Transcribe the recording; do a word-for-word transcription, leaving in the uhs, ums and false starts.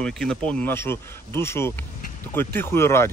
Який наповнив нашу душу такою тихою радістю.